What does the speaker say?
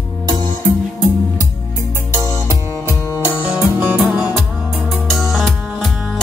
(no speech)